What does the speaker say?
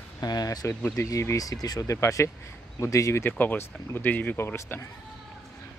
শহীদ বুদ্ধিজীবী স্মৃতিসৌধের পাশে বুদ্ধিজীবীদের কবরস্থান, বুদ্ধিজীবী কবরস্থান।